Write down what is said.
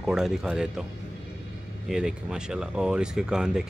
कोड़ा दिखा देता हूँ, ये देखें माशाल्लाह। और इसके कान देखें।